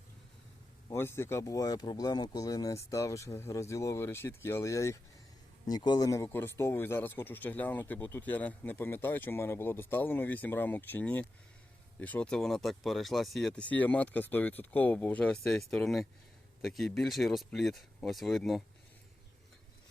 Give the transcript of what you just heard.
Ось яка буває проблема, коли не ставиш розділові решітки, але я їх ніколи не використовую. Зараз хочу ще глянути, бо тут я не пам'ятаю, чи в мене було доставлено 8 рамок чи ні. І що це вона так перейшла сіяти. Сіє матка 100%, бо вже з цієї сторони такий більший розплід, ось видно.